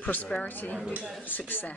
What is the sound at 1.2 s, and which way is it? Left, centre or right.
Speech, left.